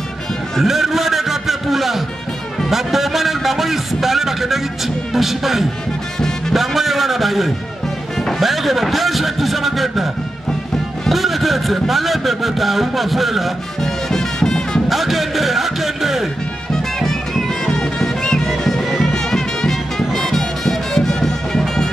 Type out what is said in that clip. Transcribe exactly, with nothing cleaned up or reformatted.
Le roi de Kapepula. Baboma na bango isibale bakendaki Mbujimayi. Bango ye wana baye. Baye koba bien joué Tisa Mangenda. Coup de tête, Malembe Bota, Uma Fuela. Akende, akende.